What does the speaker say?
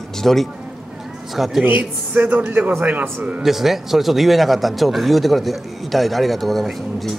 地鶏使ってる。三瀬鶏でございます。ですね。それちょっと言えなかったんで、ちょっと言うてくれていただいてありがとうございます。